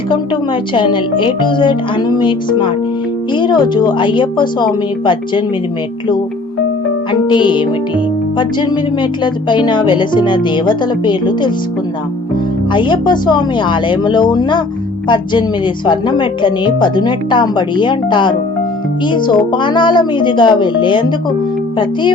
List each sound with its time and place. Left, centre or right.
0.7 s music: centre
7.1 s music: centre
12.7 s music: centre